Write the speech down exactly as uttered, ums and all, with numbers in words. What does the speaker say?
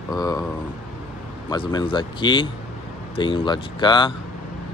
Uh, mais ou menos aqui, tem um lado de cá.